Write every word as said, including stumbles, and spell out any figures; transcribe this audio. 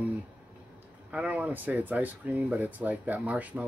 I don't want to say it's ice cream, but it's like that marshmallow.